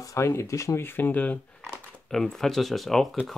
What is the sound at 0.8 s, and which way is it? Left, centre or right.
Speech, left.